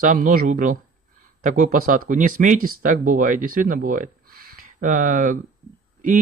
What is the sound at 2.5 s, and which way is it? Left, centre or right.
Speech, right.